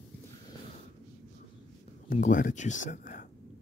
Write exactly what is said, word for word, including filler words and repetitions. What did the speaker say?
I'm glad that you said that.